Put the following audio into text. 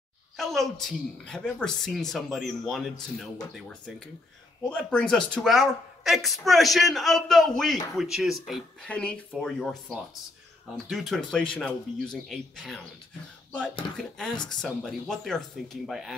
Hello, team. Have you ever seen somebody and wanted to know what they were thinking? Well, that brings us to our expression of the week, which is a penny for your thoughts. Due to inflation, I will be using a pound. But you can ask somebody what they are thinking by